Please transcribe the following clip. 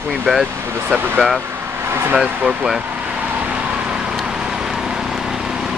Queen bed with a separate bath. It's a nice floor plan.